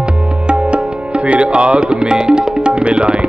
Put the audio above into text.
फिर आग में मिलाएंगे।